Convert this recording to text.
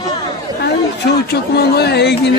아니, 조그만 거 애기네.